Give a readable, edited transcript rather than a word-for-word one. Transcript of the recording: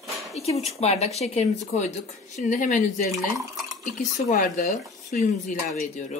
2,5 bardak şekerimizi koyduk. Şimdi hemen üzerine 2 su bardağı suyumuzu ilave ediyoruz.